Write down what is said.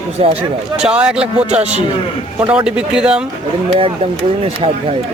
85 ভাই। চা 1,85,000। মোটামুটি বিক্রি দাম? একদম পড়ুন 60 ভাই।